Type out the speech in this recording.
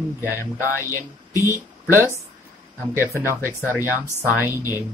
Lambda n t plus നമുക്ക് F N of X അറിയാം, sine n.